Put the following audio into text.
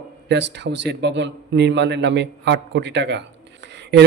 Rest হাউসের ভবন নির্মাণের নামে ৮ কোটি টাকা।